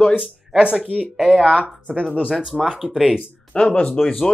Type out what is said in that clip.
II, essa aqui é a 70-200 Mark III. Ambas 2.8,